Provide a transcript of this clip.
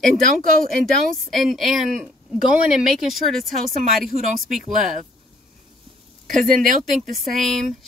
And don't go and don't and going and making sure to tell somebody who don't speak love. Because then they'll think the same.